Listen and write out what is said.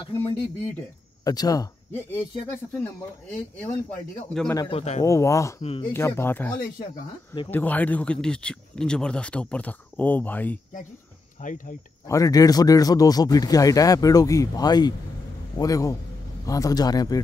लाखन मंडी beat है। अच्छा। ये एशिया का सबसे number A1 quality का जो मैंने आपको बताया। ओ वाह, क्या बात है। ऑल एशिया का। हाँ? देखो हाइट देखो कितनी जबरदस्त है ऊपर तक। ओ भाई। क्या चीज? हाइट। अरे 150 150 200 फीट की हाइट है पेड़ों की भाई। वो देखो कहाँ तक जा रहे हैं पेड़।